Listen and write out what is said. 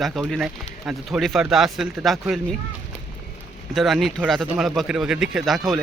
दाखवली नाही आणि थोडीफार तर असेल तर दाखवेल मी. तर आणि थोडं आता तुम्हाला बकरे वगैरे दाखवले.